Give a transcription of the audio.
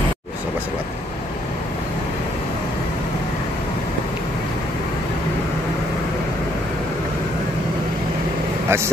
Sahabat-sahabat.